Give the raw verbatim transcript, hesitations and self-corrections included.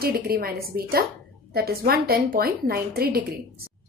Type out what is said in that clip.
Degree minus beta, that is one ten point nine three degree.